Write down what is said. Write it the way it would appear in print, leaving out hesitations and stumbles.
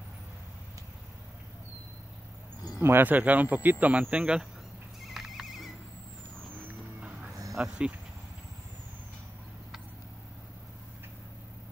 Me voy a acercar un poquito, manténgala. Así.